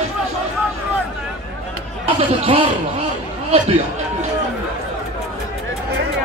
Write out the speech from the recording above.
عايزه تتفرج أبيض.